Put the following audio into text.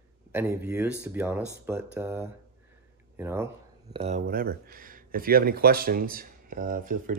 any views, to be honest, but you know, whatever. If you have any questions, feel free to